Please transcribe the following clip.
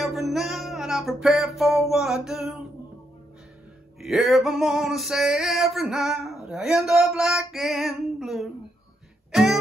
Every night I prepare for what I do. Every morning, say every night, I end up black and blue.